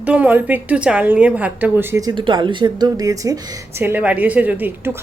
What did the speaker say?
একদম অল্প একটু চাল নিয়ে ভাতটা বসিয়েছি, দুটো আলু সেদ্ধও দিয়েছি। ছেলে বাড়ি এসে যদি একটু।